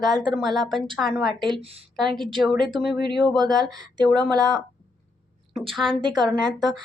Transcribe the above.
बघाल तर मला पण छान वाटेल, कारण की जेवढे तुम्ही व्हिडिओ बघाल तेवढं मला छान ते करण्यात.